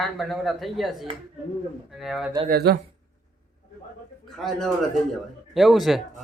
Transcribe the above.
નવરા થઈ ગયા છીએ અને હવે દાદા જો ખાઈ નવરા થઈ ગયા. એવું છે.